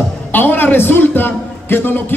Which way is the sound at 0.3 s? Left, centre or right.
Left.